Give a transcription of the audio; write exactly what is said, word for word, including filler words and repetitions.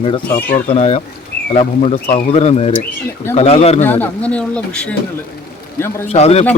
അങ്ങയുടെ സഹപ്രവർത്തനായ കലാഭവന്റെ സഹോദരന് നേരെ, ഒരു കലാകാരന് ഞാൻ നേരെ. അങ്ങനെയുള്ള വിഷയങ്ങൾ ഞാൻ പക്ഷെ അതിനെ.